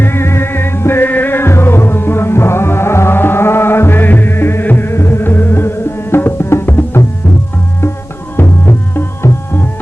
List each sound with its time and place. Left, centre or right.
0.0 s music: left
8.4 s music: left